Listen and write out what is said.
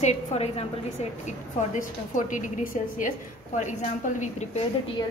Set, for example, we set it for this 40 degrees Celsius. For example, we prepare the TL.